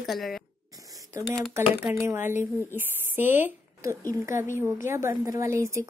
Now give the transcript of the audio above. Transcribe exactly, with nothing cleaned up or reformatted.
Colour है। तो मैं अब कलर करने वाली हूँ इससे। तो इनका भी हो गया। अब अंदर वाले हिस्से।